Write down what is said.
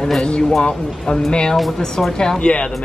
And then you want a male with a swordtail? Yeah, the